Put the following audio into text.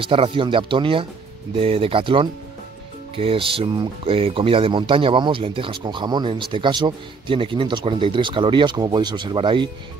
Esta ración de Aptonia, de Decathlon, que es comida de montaña, vamos, lentejas con jamón en este caso, tiene 543 calorías, como podéis observar ahí.